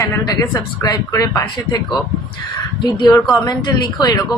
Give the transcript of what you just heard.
চ্যানেলটাকে সাবস্ক্রাইব করে পাশে থেকো, ভিডিওর কমেন্টে লিখো এরকম।